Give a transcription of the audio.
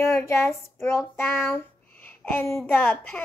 Just broke down, and the